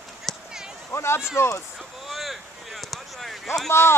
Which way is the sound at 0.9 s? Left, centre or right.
Left.